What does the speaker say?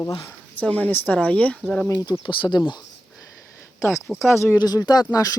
Це у мене стара є, зараз ми її тут посадимо. Так, показую результат нашої.